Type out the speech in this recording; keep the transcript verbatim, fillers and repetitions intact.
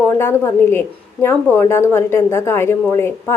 പോണ്ടാന്ന് പറഞ്ഞില്ലേ? ഞാൻ പോണ്ടാന്ന് പറഞ്ഞിട്ട് എന്താ കാര്യം മോളെ?